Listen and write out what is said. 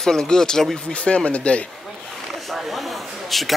Feeling good today. We filming today. Chicago.